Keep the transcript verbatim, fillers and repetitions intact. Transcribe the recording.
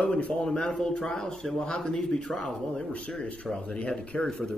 and you fall into manifold trials. You say, well, how can these be trials? Well, they were serious trials that he had to carry for the